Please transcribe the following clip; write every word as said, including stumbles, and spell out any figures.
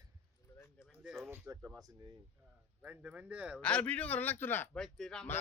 সর্বোচ্চ একটা মাছ নেই। আর ভিডিও করা লাগতো না। বাইতে।